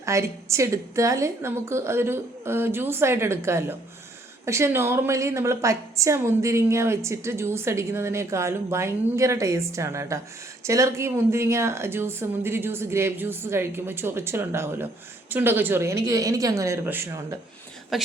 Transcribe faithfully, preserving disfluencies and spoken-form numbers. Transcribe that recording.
അരിച്ചെടുത്താൽ നമുക്ക് അതൊരു ജ്യൂസായിട്ട് എടുക്കാമല്ലോ. പക്ഷേ നോർമലി നമ്മൾ പച്ച മുന്തിരിങ്ങ വെച്ചിട്ട് ജ്യൂസ് അടിക്കുന്നതിനേക്കാളും ഭയങ്കര ടേസ്റ്റാണ് കേട്ടോ. ചിലർക്ക് ഈ മുന്തിരിങ്ങ ജ്യൂസ്, മുന്തിരി juice, grape juice കഴിക്കുമ്പോൾ ചൊറിച്ചിലുണ്ടാവുമല്ലോ, ചുണ്ടൊക്കെ ചൊറി. എനിക്ക് എനിക്കങ്ങനെ ഒരു പ്രശ്നമുണ്ട്. പക്ഷേ.